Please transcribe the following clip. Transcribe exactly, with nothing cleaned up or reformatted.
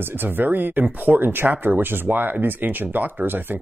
It's a very important chapter, which is why these ancient doctors, I think,